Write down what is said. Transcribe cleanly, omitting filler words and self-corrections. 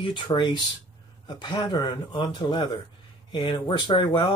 You trace a pattern onto leather, and it works very well.